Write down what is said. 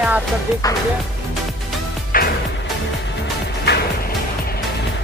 आप सब देख लीजिए।